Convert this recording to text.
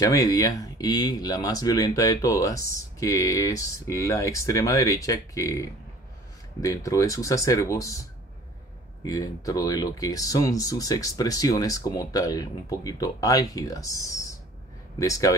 Media, y la más violenta de todas, que es la extrema derecha, que dentro de sus acervos y dentro de lo que son sus expresiones como tal, un poquito álgidas, descabelladas.